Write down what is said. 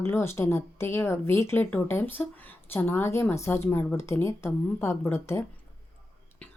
ಅಷ್ಟೇ ನತ್ತಿಗೆ weekly 2 times ಚೆನ್ನಾಗಿ massage ಮಾಡಿಬಿಡ್ತೀನಿ, ತಂಪಾಗ್ಬಿಡುತ್ತೆ.